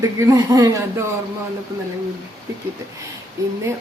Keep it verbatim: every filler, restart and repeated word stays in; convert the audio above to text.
അത് ഓർമ്മ വന്നപ്പോൾ നല്ല വൃത്തിക്കിട്ട് ഇന്ന്.